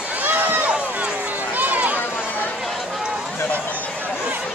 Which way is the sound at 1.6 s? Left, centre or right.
Right.